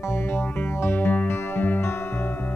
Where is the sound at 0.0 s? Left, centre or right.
Left.